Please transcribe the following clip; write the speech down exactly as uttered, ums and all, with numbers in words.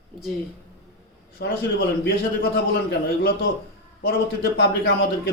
জি। সরাসরি বলেন, বিয়ে শাদীর কথা বলেন কেন? এগুলো তো পরবর্তীতে পাবলিক আমাদেরকে।